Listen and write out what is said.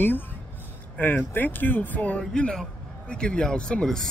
And thank you for, you know, we give y'all some of the